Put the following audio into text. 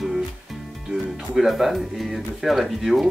de trouver la panne et de faire la vidéo.